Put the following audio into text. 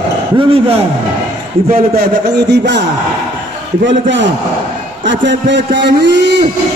Rumiba. Hipolito, nakangiti pa. Hipolito. Attempt for Kyrie.